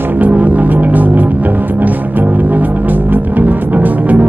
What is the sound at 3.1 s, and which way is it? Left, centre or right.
Music, right.